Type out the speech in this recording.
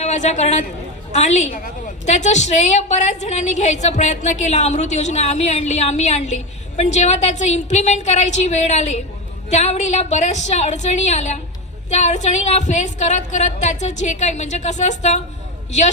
वाजा करण्यात आणली. त्याचं श्रेय बऱ्याच जणांनी घ्यायचा प्रयत्न केला, अमृत योजना आम्ही आणली, आम्ही आणली. पण जेव्हा त्याचं इम्प्लिमेंट करायची वेळ आली, त्यावेळीला बऱ्याचशा अडचणी आल्या. त्या अडचणींना फेस करत करत त्याचं जे काही, म्हणजे कसं असतं, यश.